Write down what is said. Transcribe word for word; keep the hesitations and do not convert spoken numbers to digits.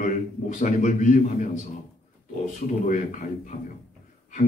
목사님을 위임하면서 또 수도노에 가입하며.